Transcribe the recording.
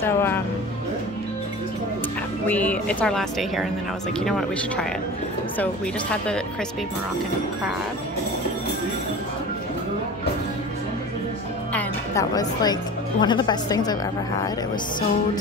So it's our last day here, and then I was like, you know what, we should try it. So we just had the crispy Moroccan crab, and that was like one of the best things I've ever had. It was so